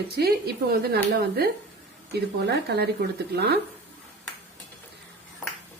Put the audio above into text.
வச்சு இப்போ வந்து நல்லா வந்து இது போல கலரி கொடுத்துக்கலாம்.